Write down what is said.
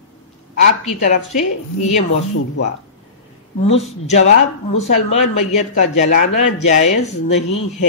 आपकी तरफ से ये मौसूल हुआ। जवाब, मुसलमान मैयत का जलाना जायज़ नहीं है।